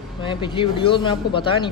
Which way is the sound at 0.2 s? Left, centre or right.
Centre.